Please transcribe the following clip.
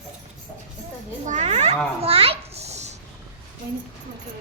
हा.